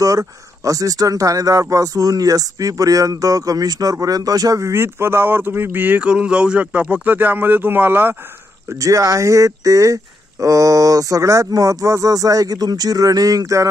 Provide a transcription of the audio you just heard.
तर assistant ठाणेदारपासून SP पर्यंत, कमिशनरपर्यंत अशा विविध पदावर तुम्ही BA करून जाऊ शकता. फक्त त्यामध्ये तुम्हाला जे आहे ते सगळ्यात महत्त्वाचं असं आहे की तुमची रनिंग, त्यानंतर.